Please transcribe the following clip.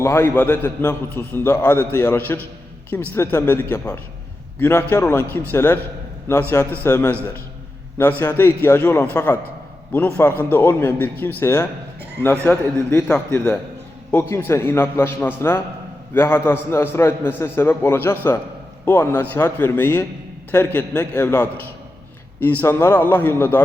Allah'a ibadet etme hususunda adeta yarışır, kimisi de tembellik yapar. Günahkar olan kimseler nasihatı sevmezler. Nasihate ihtiyacı olan fakat bunun farkında olmayan bir kimseye nasihat edildiği takdirde o kimsenin inatlaşmasına ve hatasında ısrar etmesine sebep olacaksa o an nasihat vermeyi terk etmek evladır. İnsanları Allah yolunda davet